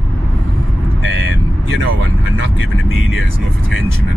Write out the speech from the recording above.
You know, and not giving Amelia enough attention and